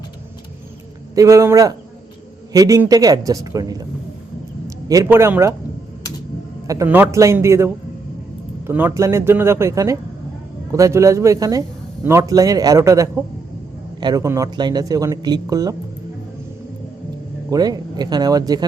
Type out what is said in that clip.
তো এইভাবে আমরা হেডিংটাকে অ্যাডজাস্ট করে নিলাম। এরপরে আমরা একটা not line দিয়ে দেবো। তো নট লাইনের জন্য দেখো এখানে কোথায় চলে আসবো, এখানে নট লাইনের অ্যারোটা দেখো, arrow not line আছে, ওখানে ক্লিক করলাম, করে এখানে আবার যেখানে